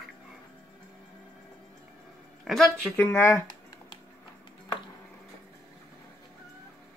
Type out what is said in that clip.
Is that chicken there?